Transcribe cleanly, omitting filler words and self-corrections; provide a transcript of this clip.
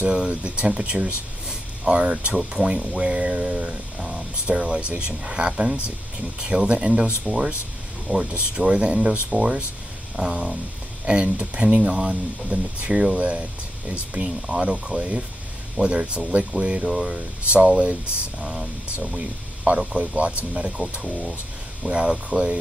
So the temperatures are to a point where sterilization happens. It can kill the endospores or destroy the endospores. And depending on the material that is being autoclaved, whether it's a liquid or solids, so we autoclave lots of medical tools, we autoclave